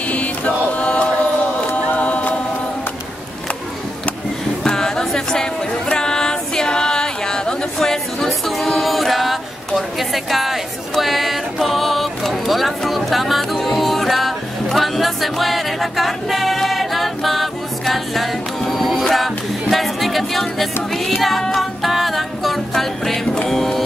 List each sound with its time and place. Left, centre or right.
0.7 s chant: left
1.9 s a sound: left
4.6 s music: centre